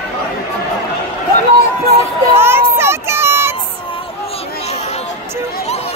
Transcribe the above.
Come on, Preston! 5 seconds! 2.